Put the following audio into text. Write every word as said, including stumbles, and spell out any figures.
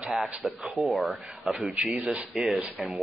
Attacks the core of who Jesus is and